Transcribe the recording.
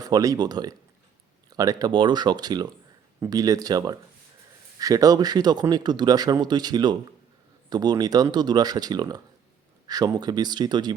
ফলেই বোধ হয়। আর একটা বড় শখ ছিল বিলেত যাবার। সেটা অবশ্যই তখন একটু দুরাশার মতোই ছিল, তবুও নিতান্ত দুরাশা ছিল না। সম্মুখে বিস্তৃত।